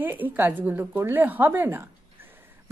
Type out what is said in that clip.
এই কাজগুলো করলে হবে না।